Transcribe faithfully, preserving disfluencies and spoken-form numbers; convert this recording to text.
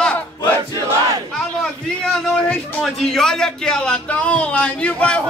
Punchline. A novinha não responde e olha que ela tá online. Vai.